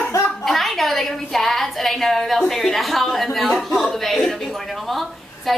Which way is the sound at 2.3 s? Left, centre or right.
Centre.